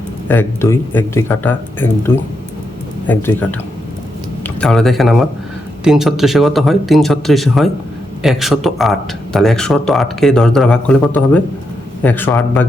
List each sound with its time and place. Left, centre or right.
0.3 s speech: centre
4.4 s speech: centre